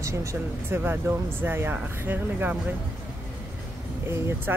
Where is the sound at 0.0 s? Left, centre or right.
Right.